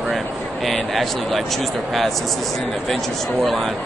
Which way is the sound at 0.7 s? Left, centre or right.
Centre.